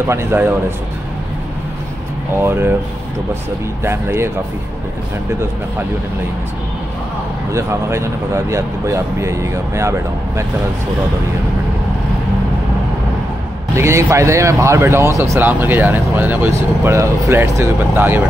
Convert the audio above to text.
पानी ज़ाया हो रहा है इस वक्त। और तो बस अभी टाइम लगेगा काफ़ी, 2-3 घंटे तो इसमें खाली होने में लगेंगे इसको। मुझे खामखा इन्होंने बता दिया तो भाई आप भी आइएगा, मैं यहाँ बैठा हूँ, मैं अच्छा खासा सो रहा था अभी। लेकिन एक फ़ायदा है, मैं बाहर बैठा हूँ, सब सलाम करके जा रहे हैं, समझ रहे हैं कोई ऊपर फ्लैट से कोई बंदा आगे बैठा।